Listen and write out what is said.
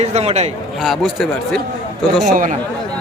দাম ওটাই। হ্যাঁ, বুঝতে পারছি। তো দর্শক হবে না।